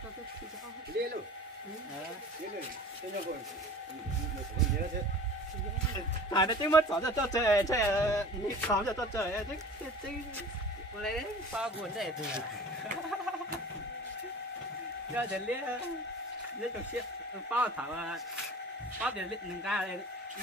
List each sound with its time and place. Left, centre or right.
1.0 s a sound: right
6.3 s speech: centre
11.0 s speech: centre
15.1 s speech: centre
17.5 s speech: centre